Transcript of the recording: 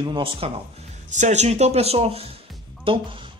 No nosso canal. Certinho então, pessoal? Então,